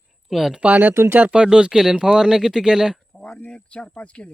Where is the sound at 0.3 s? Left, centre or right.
Centre.